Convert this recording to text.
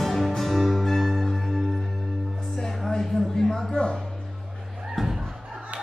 I said, are you gonna be my girl?